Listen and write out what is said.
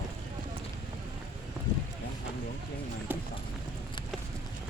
แขวงทางหลวงเชียงใหม่ที่ 3